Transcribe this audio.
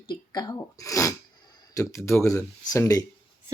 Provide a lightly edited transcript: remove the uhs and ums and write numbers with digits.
टिक्का हो. ते दोघ जण संडे.